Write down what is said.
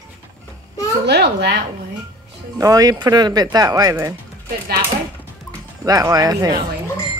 It's a little that way. Oh, you put it a bit that way then. Bit that way? That way, I think. That way.